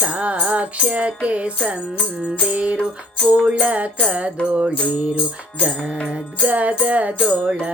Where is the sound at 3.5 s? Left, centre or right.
Right.